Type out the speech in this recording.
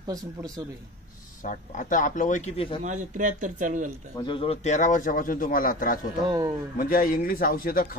पासून पुढे सुरू आहे. 60. आता आपलं वय किती आहे सर? माझे 73 चालू झालं होतं. म्हणजे जवळ 13 वर्षापासून तुम्हाला त्रास होता. हो. म्हणजे इंग्लिश औषधं.